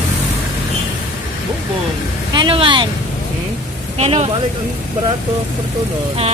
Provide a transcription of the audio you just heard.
Bongbong. Ano man? Hmm? Ano? Balik ang barato Fortuner.